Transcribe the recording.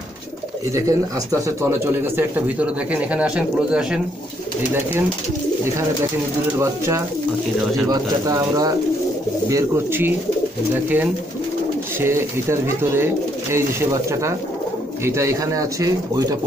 এই দেখেন আস্তে আস্তে তলে চলে গেছে একটা। ভিতরে দেখেন, এখানে আসেন, ক্লোজে আসেন। এই দেখেন, এখানে দেখেন ইঁদুরের বাচ্চা। এই বাচ্চাটা আমরা বের করছি। দেখেন সে এটার ভিতরে, এই যে সে বাচ্চাটা, এটা এখানে আছে, ওইটা।